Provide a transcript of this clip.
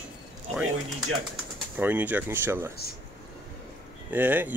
Ama oynayacak. Oynayacak inşallah.